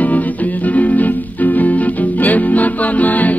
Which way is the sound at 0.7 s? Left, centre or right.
Left.